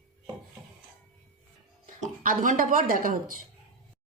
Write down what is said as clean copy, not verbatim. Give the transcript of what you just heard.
আধ ঘন্টা পর দেখা হচ্ছে।